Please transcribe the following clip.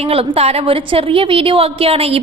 താരം ഒരു ചെറിയ വീഡിയോ ആക്കിയാണ്.